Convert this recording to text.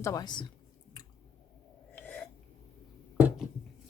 진짜 맛있어요.